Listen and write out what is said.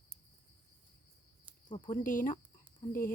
ว่าผลดีเนาะผลดี